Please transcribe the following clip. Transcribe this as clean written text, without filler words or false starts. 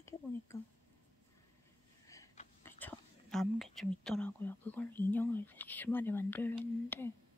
생각해보니까 남은 게 좀 있더라고요. 그걸 인형을 주말에 만들려 했는데.